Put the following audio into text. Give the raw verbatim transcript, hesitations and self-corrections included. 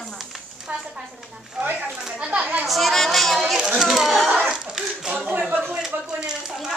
Pasa, pasa na lang. Oy, ang maganda. Sira na yung gift ko. Wag ko, wag ko, wag ko na lang sa.